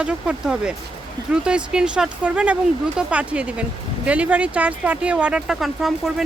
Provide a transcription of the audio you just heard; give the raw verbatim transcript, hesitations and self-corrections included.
যোগাযোগ করতে হবে। দ্রুত স্ক্রিনশট করবেন এবং দ্রুত পাঠিয়ে দিবেন। ডেলিভারি চার্জ পাঠিয়ে অর্ডারটা কনফার্ম করবেন।